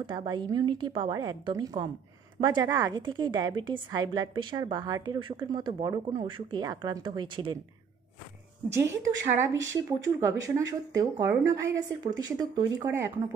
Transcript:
বা immunity power একদমই কম, বা যারা আগে থেকেই diabetes, high blood pressure বা হার্টের অসুখের মতো বড় কোনো অসুখে আক্রান্ত হয়েছিলেন। যেহেতু সারা বিশ্বে প্রচুর গবেষণা সত্ত্বেও করোনা ভাইরাসের প্রতিষেধক তৈরি করা এখনও